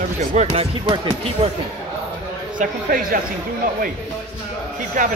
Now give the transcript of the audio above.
There we go. Work now. Keep working. Keep working. Second phase, Yassine. Do not wait. Keep jabbing.